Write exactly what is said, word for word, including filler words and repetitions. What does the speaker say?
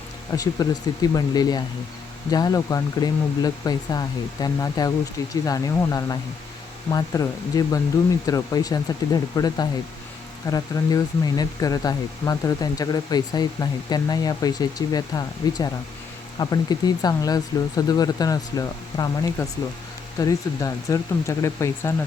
अशी परिस्थिती बनलेली आहे. ज्या लोकांकडे मुबलक पैसा आहे त्यांना त्या गोष्टीची जाणीव होणार नाही. मात्र जे बंधू मित्र पैशांसाठी धडपडत आहेत, रात्रंदिवस मेहनत करत आहेत, मात्र त्यांच्याकडे पैसा येत नाही, त्यांना या पैशाची व्यथा विचारा. आपण कितीही चांगलं असलो, सदवर्तन असलं, प्रामाणिक असलो तरीसुद्धा जर तुमच्याकडे पैसा नसेल.